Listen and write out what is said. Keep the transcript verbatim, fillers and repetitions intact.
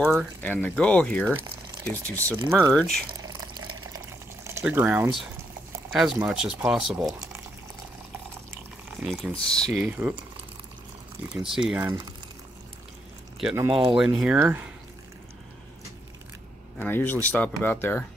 And the goal here is to submerge the grounds as much as possible. And you can see, oop, you can see I'm getting them all in here. And I usually stop about there.